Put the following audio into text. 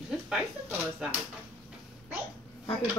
Whose bicycle is that? Happy.